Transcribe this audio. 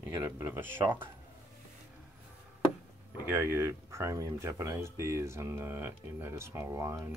You get a bit of a shock. You go your premium Japanese beers and you need a small loan.